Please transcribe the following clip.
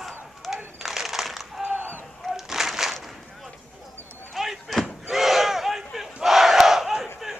How you feel? Good. How you feel? Fired up. How you feel?